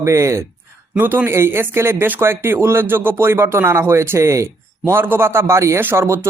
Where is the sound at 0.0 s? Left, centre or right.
Right.